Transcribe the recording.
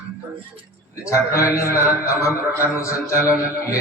છાત્રાલયના તમામ પ્રકારનું સંચાલન.